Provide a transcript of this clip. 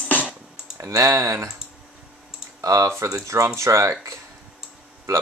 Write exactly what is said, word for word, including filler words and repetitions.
And then uh, for the drum track, blah.